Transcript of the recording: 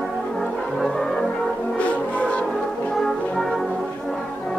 (no speech)